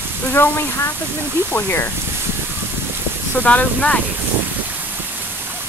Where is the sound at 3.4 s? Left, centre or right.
Left.